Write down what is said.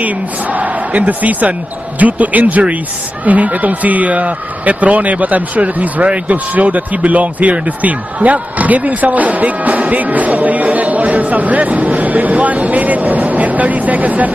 Games in the season due to injuries. Itong si Etrone, but I'm sure that he's raring to show that he belongs here in this team. Yep, giving some of the big bigs of the UE Red Warriors some rest with 1 minute and 30 seconds left.